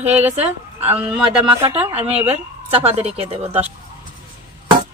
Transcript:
হয়ে গেছে ময়দা মাখাটা। আমি এবার চাপা দিয়ে রেখে দেবো 10।